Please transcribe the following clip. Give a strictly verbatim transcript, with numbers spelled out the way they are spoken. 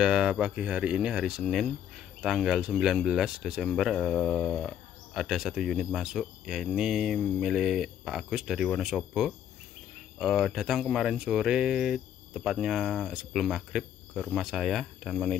Pagi hari ini hari Senin tanggal sembilan belas Desember, eh, ada satu unit masuk, ya ini milik Pak Agus dari Wonosobo. Eh, datang kemarin sore, tepatnya sebelum maghrib, ke rumah saya dan.